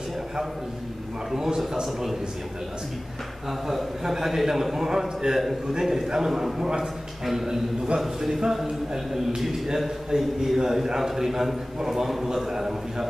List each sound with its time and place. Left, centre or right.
1.3 s a man's voice: centre
3.6 s a man's voice: centre
8.0 s a man's voice: centre